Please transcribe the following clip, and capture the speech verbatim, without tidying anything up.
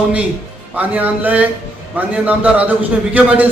पाणी आणलंय. माननीय नामदार राधाकृष्ण विखे पाटील.